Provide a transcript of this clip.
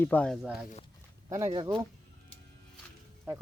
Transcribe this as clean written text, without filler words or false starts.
পাওয়া যায় আগে, তাই না কাকু?